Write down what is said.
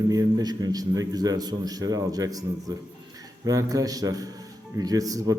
20-25 gün içinde güzel sonuçları alacaksınızdır. Ve arkadaşlar, ücretsiz bakım.